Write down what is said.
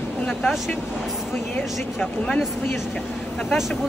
У Наташі своє життя, у мене своє життя. Наташа була.